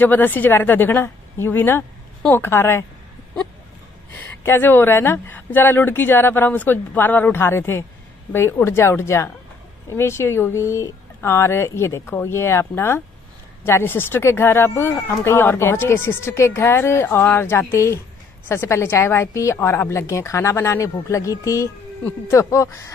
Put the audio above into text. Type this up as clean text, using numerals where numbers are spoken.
जबरदस्ती जगा रहे थे, देखना यूवी ना वो खा रहा है। कैसे हो रहा है ना बेचारा, लुढ़की जा रहा, पर हम उसको बार बार उठा रहे थे, भाई उठ जा उठ जा। Miss you UV. और ये देखो, ये अपना जा रही सिस्टर के घर। अब हम कहीं और पहुंच गए सिस्टर के घर, और जाते सबसे पहले चाय वाय पी और अब लग गए खाना बनाने, भूख लगी थी। तो।